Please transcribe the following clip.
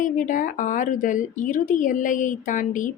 விட ஆறுதல் இறுதி எல்லையைத் தாண்டி.